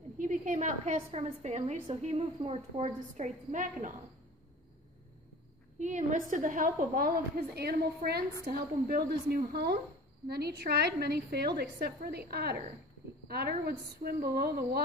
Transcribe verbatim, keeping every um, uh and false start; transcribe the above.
And he became outcast from his family, so he moved more towards the Straits of Mackinac. He enlisted the help of all of his animal friends to help him build his new home. Many tried, many failed, except for the otter. The otter would swim below the water.